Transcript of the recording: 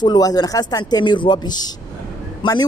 Followers, wuna come stand tell me rubbish. Mami.